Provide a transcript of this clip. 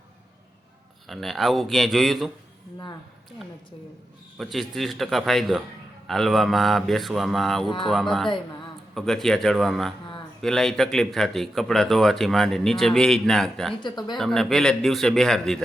અને આવું ક્યાંય જોયું હતું? ના, ક્યાંય નથી જોયું. 25-30% ફાયદો હાલવામાં, બેસવામાં, ઉઠવામાં, બધાયમાં, હા. પગથિયા ચડવામાં. હા. પેલા એ તકલીફ થતી, કપડાં ધોવાથી માંડી નીચે બેસી જ ના શકતા. નીચે તો તમને પહેલે જ દિવસે બેહાર દીધા.